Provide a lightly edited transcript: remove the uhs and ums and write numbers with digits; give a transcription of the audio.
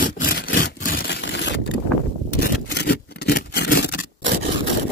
(no speech)